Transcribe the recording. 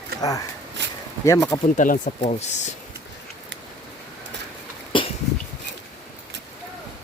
Ah, yeah, makapunta lang sa falls.